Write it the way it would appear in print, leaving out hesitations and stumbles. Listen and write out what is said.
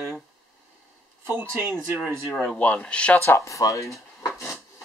14001. Shut up, phone.